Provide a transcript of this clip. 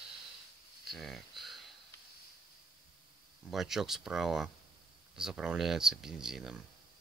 Так. Бачок справа заправляется бензином.